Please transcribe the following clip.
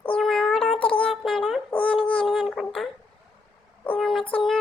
ఇక మా వాడు తిరిగేస్తున్నాడు ఏనుగు ఏనుగు అనుకుంటా. ఇక మా చిన్నోడు.